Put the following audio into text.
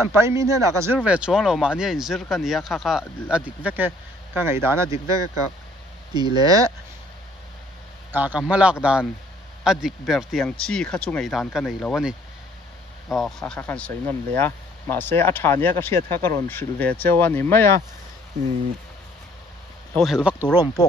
Pai mi hnenah ka zir ve chuang lo, mahnia inzir ka nia, kha kha a dik vek e, ka ngaihdan a dik vek e ka tih leh ah ka hmalak dan a dik ber tiang chi kha chu ngaihdan ka nei lo a ni. Aw kha kha khan sawi nawn leh a, mahse a tha nia ka hriat kha ka rawn hrilh ve cheu a ni mai a, umm lo helh vak tur a awm pawh.